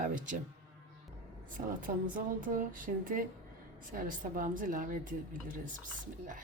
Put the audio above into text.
Edeceğim. Salatamız oldu. Şimdi servis tabağımızı ilave edebiliriz. Bismillah.